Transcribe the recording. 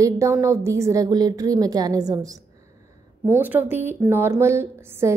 Breakdown of these regulatory mechanisms. Most of the normal cell